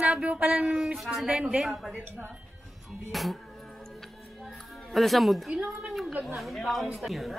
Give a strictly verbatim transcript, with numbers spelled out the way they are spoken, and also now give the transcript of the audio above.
Sinabi mo pala ng Miss Presidente. Wala sa mood. Yun lang naman yung vlog namin. Kakamusta.